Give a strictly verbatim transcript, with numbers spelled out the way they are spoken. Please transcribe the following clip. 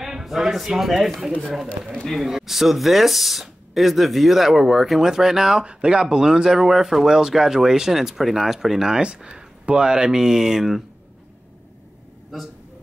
Do I get the small bag? I get the small bag, right? So this is the view that we're working with right now. They got balloons everywhere for Will's graduation. It's pretty nice, pretty nice. But I mean,